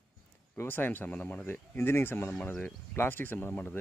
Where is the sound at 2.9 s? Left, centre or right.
Left.